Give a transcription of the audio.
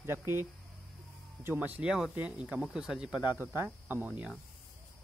जबकि जो मछलियाँ होती हैं इनका मुख्य उत्सर्जित पदार्थ होता है अमोनिया।